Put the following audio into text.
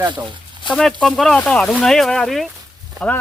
તો. તમે એક કામ કરો, તો હાડું નહીં હવે હારી. હવે.